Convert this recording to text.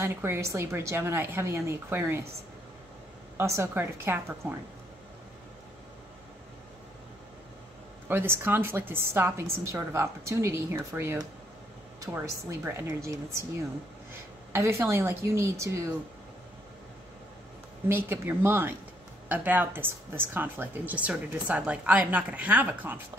Aquarius, Libra, Gemini, heavy on the Aquarius. Also a card of Capricorn. Or this conflict is stopping some sort of opportunity here for you. Taurus, Libra energy, that's you. I have a feeling like you need to make up your mind about this conflict and just sort of decide, like, I am not going to have a conflict.